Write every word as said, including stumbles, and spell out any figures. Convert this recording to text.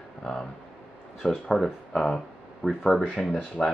Um, so as part of uh, refurbishing this lab,